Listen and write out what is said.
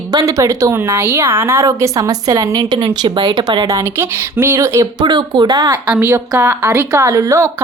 ఇబ్బంది పెడుతూ ఉన్నాయి. అనారోగ్య సమస్యలన్నింటి నుంచి బయటపడడానికి మీరు ఎప్పుడూ కూడా మీ యొక్క అరికాలులో.